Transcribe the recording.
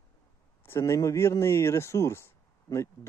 Це неймовірний ресурс.